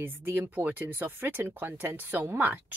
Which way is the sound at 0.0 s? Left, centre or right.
Right.